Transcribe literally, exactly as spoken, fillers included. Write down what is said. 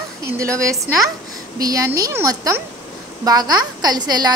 ఇందులో వేసిన బియ్యాన్ని మొత్తం బాగా కలిసేలా.